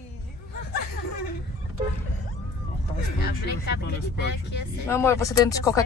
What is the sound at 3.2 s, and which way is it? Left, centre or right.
Speech, left.